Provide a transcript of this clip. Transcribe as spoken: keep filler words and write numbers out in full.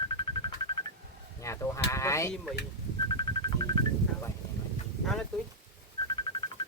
อย่าโทรหาไอ้ ทีมบ่อีก เอาไว้ เอาละตุ้ย